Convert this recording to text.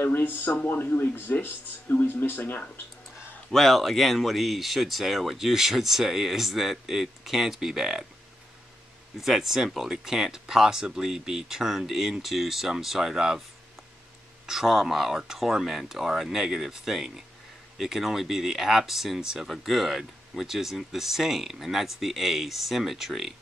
There is someone who exists who is missing out. Well, again, what he should say, or what you should say, is that it can't be bad. It's that simple. It can't possibly be turned into some sort of trauma or torment or a negative thing. It can only be the absence of a good, which isn't the same, and that's the asymmetry.